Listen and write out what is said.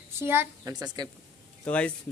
Share and subscribe. तो guys.